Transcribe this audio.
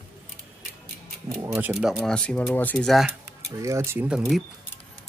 Bộ chuyển động Shimano Aceza với 9 tầng líp.